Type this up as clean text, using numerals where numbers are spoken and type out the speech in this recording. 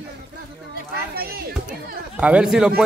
A ver si lo puede.